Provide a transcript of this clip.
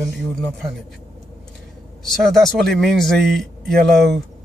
You would not panic. So that's what it means, the yellow.